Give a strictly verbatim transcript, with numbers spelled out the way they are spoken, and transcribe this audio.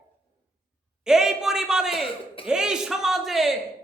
এই পরিবারে, এই সমাজে।